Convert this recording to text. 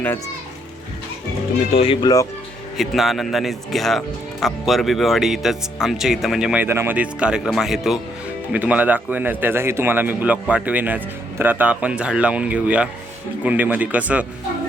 तुम्ही तोही ब्लॉग इथनं आनंदानेच घ्या. अप्पर बिबवेवाडी इथंच आमच्या इथं म्हणजे मैदानामध्येच कार्यक्रम आहे तो. मी तुम्हाला दाखवेनच, त्याचाही तुम्हाला मी ब्लॉग पाठवेनच. तर आता आपण झाड लावून घेऊया कुंडीमध्ये कसं.